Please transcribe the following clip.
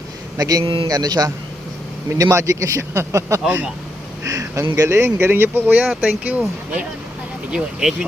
Naging ano siya, mini-magic niya siya. Oo nga. Ang galing, galing niyo po, kuya. Thank you. Eh, thank you. Edwin.